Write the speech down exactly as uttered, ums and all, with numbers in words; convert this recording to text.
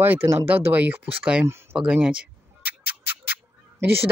Бывает, иногда двоих пускаем погонять. Иди сюда.